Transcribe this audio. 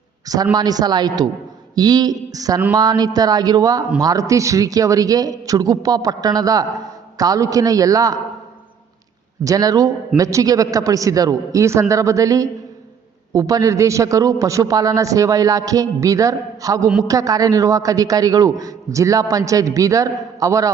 ಸನ್ಮಾನಿಸಲಾಯಿತು. ಈ ಸನ್ಮಾನಿತರಾಗಿರುವ ಮಾರುತಿ ಶ್ರೀಕಿ ಅವರಿಗೆ ಚಿಟಗುಪ್ಪ ಪಟ್ಟಣದ ತಾಲೂಕಿನ ಎಲ್ಲ ಜನರು ಮೆಚ್ಚುಗೆ ವ್ಯಕ್ತಪಡಿಸಿದರು. ಈ ಸಂದರ್ಭದಲ್ಲಿ ಉಪನಿರ್ದೇಶಕರು, ಪಶುಪಾಲನಾ ಸೇವಾ ಇಲಾಖೆ ಬೀದರ್ ಹಾಗೂ ಮುಖ್ಯ ಕಾರ್ಯನಿರ್ವಾಹಕ ಅಧಿಕಾರಿಗಳು, ಜಿಲ್ಲಾ ಪಂಚಾಯತ್ ಬೀದರ್ ಅವರ.